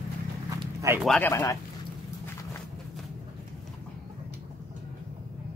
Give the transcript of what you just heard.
Hay quá các bạn ơi.